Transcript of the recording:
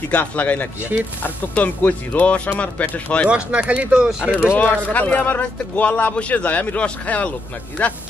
কি গাছ লাগাই নাকি? আর তোকে তো আমি কইছি রস আমার পেটে সয় না। রস না খালি তো আরে রস খালি আমার ভাইতে গলা বসে যায়, আমি রস খাওয়া লোক নাকি? যা।